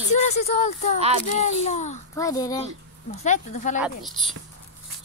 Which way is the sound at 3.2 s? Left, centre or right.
Centre.